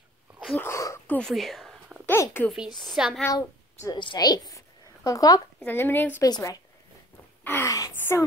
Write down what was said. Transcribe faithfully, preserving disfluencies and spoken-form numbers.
Goofy. Okay, Goofy somehow safe. Clock is eliminated space red. Ah, it's so